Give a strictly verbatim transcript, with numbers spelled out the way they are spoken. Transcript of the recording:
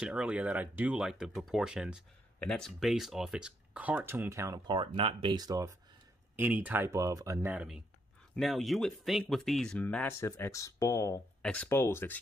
Earlier that I do like the proportions, and that's based off its cartoon counterpart, not based off any type of anatomy. Now, you would think with these massive expo exposed,